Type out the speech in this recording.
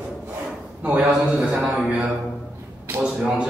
那我要求这个相当于我使用这。